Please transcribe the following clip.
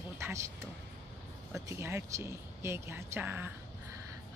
다시 또 어떻게 할지 얘기하자.